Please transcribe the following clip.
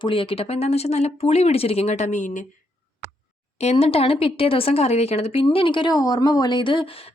പുളിയൊക്കെ ഇട്ട്. അപ്പോൾ എന്താണെന്ന് വെച്ചാൽ നല്ല പുളി പിടിച്ചിരിക്കും കേട്ടോ മീനിന്. എന്നിട്ടാണ് പിറ്റേ ദിവസം കറി വെക്കണത്. പിന്നെ എനിക്കൊരു ഓർമ്മ പോലെ ഇത്.